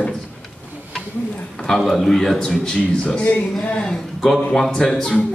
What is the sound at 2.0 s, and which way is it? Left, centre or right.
Speech, centre.